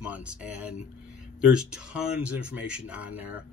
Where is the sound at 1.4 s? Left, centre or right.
Centre.